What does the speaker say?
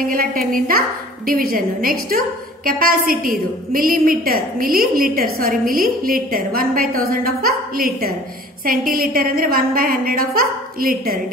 10 ಇಂದ division. Next capacity ಇದು millimetre, millilitre, sorry, millilitre 1 by 1000 of a litre. Centilitre ಅಂದ್ರೆ 1 by 100 of a litre.